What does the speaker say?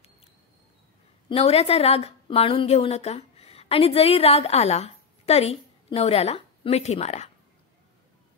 नवऱ्याचा राग मानून घेऊ नका आणि जरी राग आला तरी नवऱ्याला मिठी मारा.